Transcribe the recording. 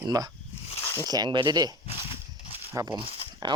เห็นบ่ มันแข็งไปเด้ครับผมเอา